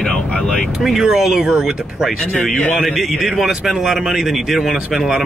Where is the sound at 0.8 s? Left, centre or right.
Centre.